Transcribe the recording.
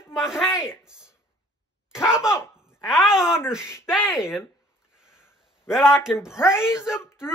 My hands. Come on. I understand that I can praise him through.